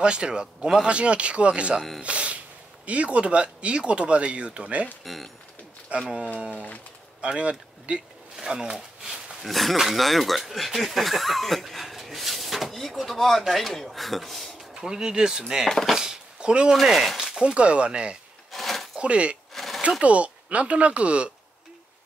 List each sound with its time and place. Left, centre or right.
0.0 s speech: centre
5.0 s speech: centre
6.0 s speech: centre
8.4 s a sound: centre
9.5 s speech: centre
14.7 s speech: centre
15.9 s a sound: centre
16.8 s speech: centre
17.4 s speech: right
18.5 s a sound: centre
18.9 s speech: right
19.5 s a sound: centre
20.0 s speech: right